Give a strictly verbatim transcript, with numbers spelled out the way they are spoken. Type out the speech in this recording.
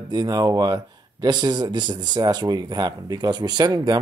You know, uh, this is this is a disaster waiting to happen because we're sending them.